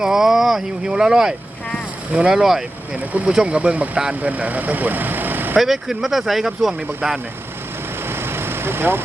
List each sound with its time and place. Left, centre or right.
0.0 s speech: centre
2.4 s speech: centre
2.9 s speech: right
5.5 s speech: centre
8.0 s vehicle: right